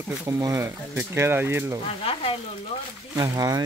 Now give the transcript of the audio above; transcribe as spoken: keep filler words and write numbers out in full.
Como se, se queda ahí lo... Agarra el olor, dice. Ajá.